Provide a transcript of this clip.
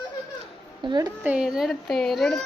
रडते रडते रडते.